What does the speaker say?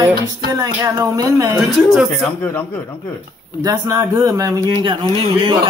You still ain't got no menu, man. Did you just? Okay, I'm good. I'm good. I'm good. That's not good, man. When you ain't got no menu, you ain't got.